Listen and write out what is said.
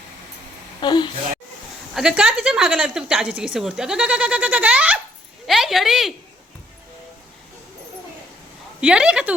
अगं, का तिच्या मागं लागतं? त्या आजीची केस वरती. अगं अगं, अगं, अगं, अगं, अगं. ए येडी, येडी का तू?